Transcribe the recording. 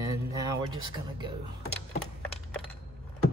And now we're just gonna go.